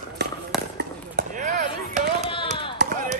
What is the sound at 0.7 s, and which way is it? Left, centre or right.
Basketball bounce, right.